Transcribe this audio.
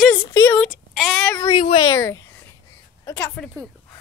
Just puked everywhere. Look out for the poop.